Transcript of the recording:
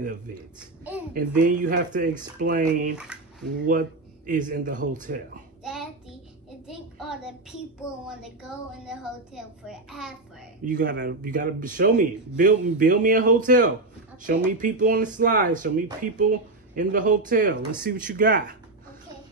Of it. And then you have to explain what is in the hotel. Daddy, I think all the people want to go in the hotel forever. You gotta show me. Build me a hotel. Okay. Show me people on the slide. Show me people in the hotel. Let's see what you got. Okay.